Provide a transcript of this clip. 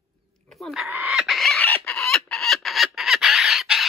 Come on.